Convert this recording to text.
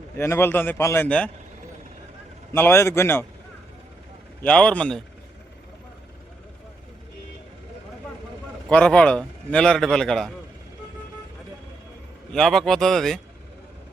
ఎన్ని పలుతుంది? పనులైందే? 45 కొన్నావు. యావరు మంది? కొర్రపాడు, నీలారెడ్డిపల్లి కాడ. యా పక్క పోతుంది అది?